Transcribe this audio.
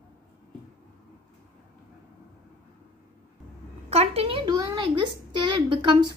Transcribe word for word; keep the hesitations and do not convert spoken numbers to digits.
Continue doing like this till it becomes